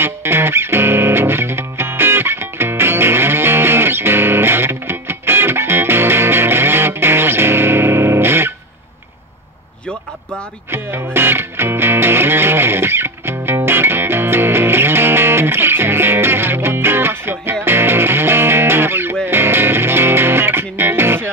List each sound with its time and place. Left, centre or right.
0.0 s music: right
10.7 s music: right